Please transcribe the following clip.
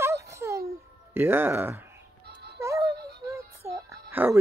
Yeah. How are we